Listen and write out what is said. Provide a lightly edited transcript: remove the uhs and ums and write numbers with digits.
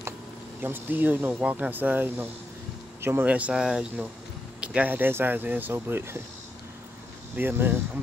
Yeah, I'm still, you know, walking outside, you know, show my exercise, you know, gotta have that exercise in, so, but yeah, man, I'm